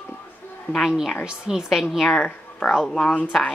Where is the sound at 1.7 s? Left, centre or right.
Centre.